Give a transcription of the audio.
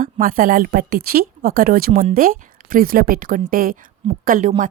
మసాలాలు పట్టించి ఒకరోజు ముందే ఫ్రిడ్జ్లో పెట్టుకుంటే ముక్కలు.